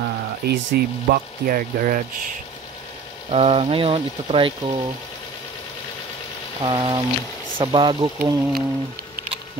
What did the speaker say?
AZ Backyard Garage. Ngayon, ito try ko sa bago kong